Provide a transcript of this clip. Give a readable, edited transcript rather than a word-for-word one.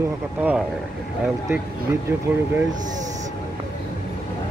Qatar. I'll take video for you guys.